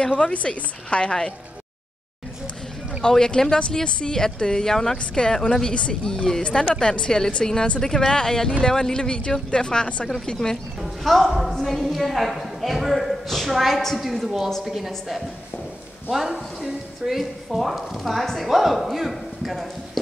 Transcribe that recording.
Jeg håber, vi ses. Hej hej. Og jeg glemte også lige at sige, at jeg jo nok skal undervise i standarddans her lidt senere, så det kan være, at jeg lige laver en lille video derfra, så kan du kigge med. How many here have ever tried to do the waltz beginner step? 1, 2, 3, 4, 5, 6. Whoa, you gotta.